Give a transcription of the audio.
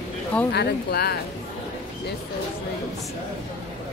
Out of glass. They're so nice.